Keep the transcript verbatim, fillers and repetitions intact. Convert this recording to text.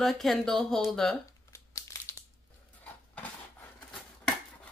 Candle holder.